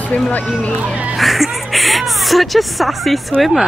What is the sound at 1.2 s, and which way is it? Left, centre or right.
Speech, centre.